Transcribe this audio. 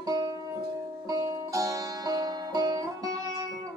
(no speech)